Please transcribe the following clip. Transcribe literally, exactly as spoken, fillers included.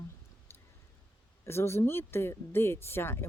Зрозуміти, де ця